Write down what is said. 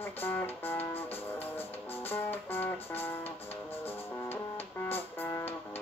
(no speech)